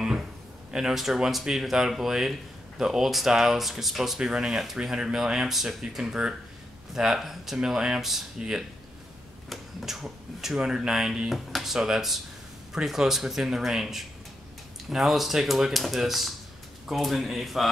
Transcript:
Innostor 1-speed without a blade. The old style is supposed to be running at 300 milliamps. If you convert that to milliamps, you get 290, so that's pretty close within the range. Now let's take a look at this Golden A5.